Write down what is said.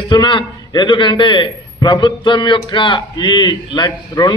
ఎందుకంటే ప్రభుత్వం యొక్క ఈ 2